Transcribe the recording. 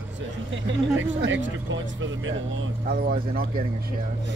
Extra points for the middle line. Otherwise, they're not getting a shower.